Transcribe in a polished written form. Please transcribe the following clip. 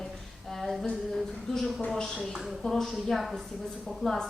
Дуже хорошої якості, висококласної.